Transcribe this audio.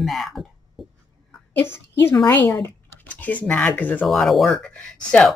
Mad. He's mad. He's mad because it's a lot of work. So.